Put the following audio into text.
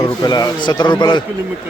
रुपयाला, 17 रुपयाला. किलोमीटर.